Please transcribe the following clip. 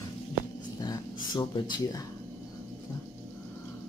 Está súper chida.